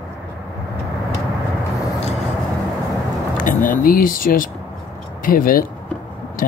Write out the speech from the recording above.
And then these just pivot.